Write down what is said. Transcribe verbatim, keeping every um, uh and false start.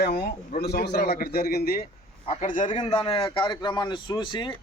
రెండు సంవత్సరాలు అక్కడ జరిగింది. అక్కడ జరిగిన దాని కార్యక్రమాన్ని చూసి.